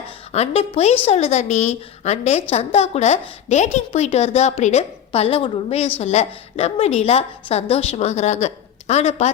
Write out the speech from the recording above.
அண்ணன் பொய் சொல்லுது அண்ணி, அண்ணன் சந்தா கூட டேட்டிங் போயிட்டு வருது அப்படின்னு பல்லவன் உண்மையை சொல்ல நம்ம நிலா சந்தோஷமாகறாங்க. ஆனால்.